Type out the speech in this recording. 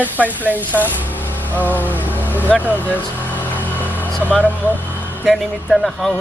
पाईपलाईनचा उद्घाटन होतं समारंभ, त्यानिमित्तानं हा.